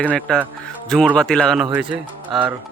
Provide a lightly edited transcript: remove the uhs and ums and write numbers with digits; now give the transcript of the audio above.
এখানে একটা ঝুমুর বাতি লাগানো হয়েছে। আর।